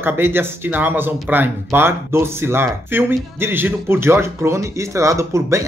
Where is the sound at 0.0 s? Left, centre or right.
Right.